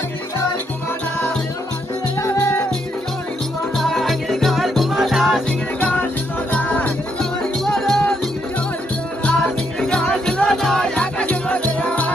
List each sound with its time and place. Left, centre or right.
2.3 s music: left
3.7 s music: centre
5.8 s music: left
7.2 s music: centre
9.2 s music: centre
11.0 s music: left